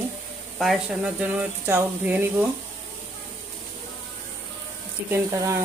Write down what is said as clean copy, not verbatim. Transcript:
পায়েস রান্নার জন্য একটু চাউল ধুয়ে নিব। চিকেনটা।